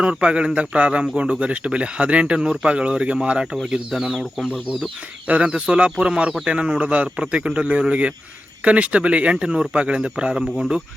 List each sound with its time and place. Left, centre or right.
0.0 s speech: centre
5.3 s speech: centre